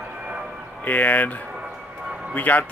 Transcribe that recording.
And we got